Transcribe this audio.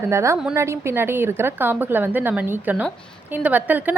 இருந்தால் தான் முன்னாடியும் பின்னாடியும் இருக்கிற காம்புகளை வந்து நம்ம நீக்கணும். இந்த வத்தலுக்கு.